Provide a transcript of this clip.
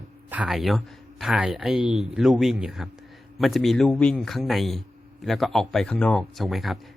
ถ่ายเนาะถ่ายไอ้ลู่วิ่งเนี่ยครับ มันจะมีลู่วิ่งข้างในแล้วก็ออกไปข้างนอกใช่ไหมครับ